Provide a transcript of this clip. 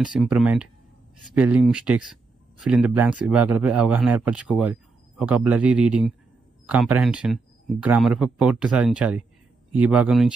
Improvement, spelling mistakes, fill in the blanks విభాగాలపై అవగాహన ఏర్పరచుకోవాలి. Vocabulary, reading comprehension, గ్రామర్పై పట్టు సాధించాలి. ఈ భాగం నుంచి.